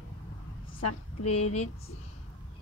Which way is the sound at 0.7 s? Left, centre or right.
Left.